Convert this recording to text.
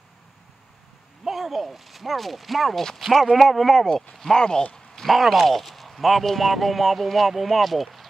Marble, marble, marble, marble, marble, marble, marble, marble, marble, marble, marble, marble, marble.